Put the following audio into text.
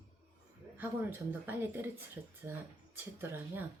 학원을 좀 더 빨리 때려쳤더라면.